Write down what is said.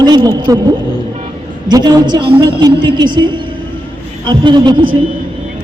দলের বক্তব্য যেটা হচ্ছে, আমরা তিনটে কেসে আপনারা দেখেছেন।